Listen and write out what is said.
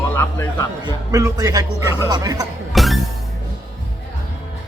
รับเลยสัตว์ ไม่รู้ตีใครกูเก่งหรือเปล่าเนี่ย